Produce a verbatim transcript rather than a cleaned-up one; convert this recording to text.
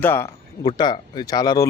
గుట్ట చాలా రోజులు.